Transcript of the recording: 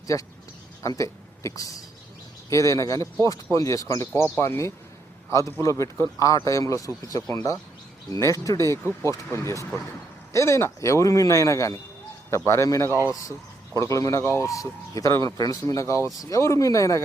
Just అంతే ticks. ఏదైనా కానీ పోస్ట్ పోన్ చేసుకోండి. కోపాన్ని అదుపులో పెట్టుకొని ఆ టైంలో చూపించకుండా నెక్స్ట్ డేకు పోస్ట్ పోన్ చేసుకోండి. ఏదైనా ఎవరి మీద అయినా కానీ, అంటే భార్య మీద కావచ్చు, కొడుకుల మీద కావచ్చు, ఇతర ఫ్రెండ్స్ మీద కావచ్చు, ఎవరి మీద అయినా.